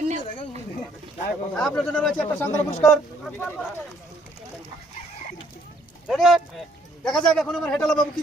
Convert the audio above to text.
আপনার জন্য রয়েছে একটা সান্ত্বনা পুরস্কার। রেডি? দেখা যাক এখন আমার হেটালা বাবু কি।